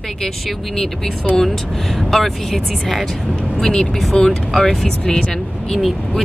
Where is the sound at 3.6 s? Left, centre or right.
Centre.